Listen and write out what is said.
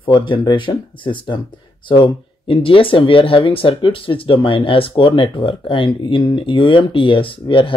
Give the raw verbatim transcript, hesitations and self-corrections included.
fourth generation system. So in G S M we are having circuit switch domain as core network, and in U M T S we are